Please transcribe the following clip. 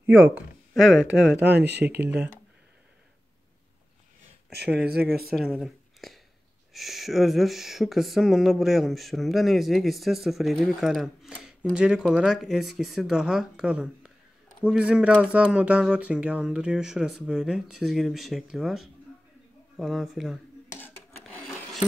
Yok. Evet, aynı şekilde. Şöyle size gösteremedim. Özür, şu kısım bunda buraya alınmış durumda. Neyse ki ise 07 bir kalem. İncelik olarak eskisi daha kalın. Bu bizim biraz daha modern Rotring'i andırıyor. Şurası böyle çizgili bir şekli var. Falan filan.